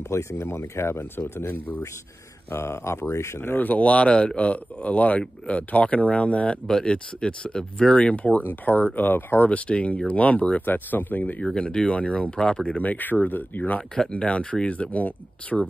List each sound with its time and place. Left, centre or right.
0.1 s speech: left
2.5 s speech: left
3.3 s speech: left
3.6 s speech: left
9.5 s speech: left
10.6 s speech: left
11.5 s speech: centre
12.8 s speech: left